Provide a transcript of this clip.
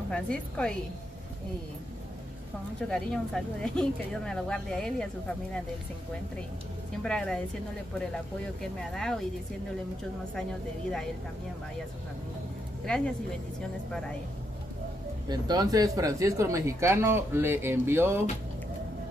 Francisco y con mucho cariño un saludo de ahí, que Dios me lo guarde a él y a su familia donde él se encuentre. Y siempre agradeciéndole por el apoyo que él me ha dado y diciéndole muchos más años de vida a él también, vaya a su familia. Gracias y bendiciones para él. Entonces Francisco el Mexicano le envió